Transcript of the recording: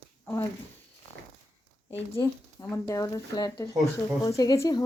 আমার এই যে আমার দেওরের ফ্ল্যাটে পৌঁছে গেছি।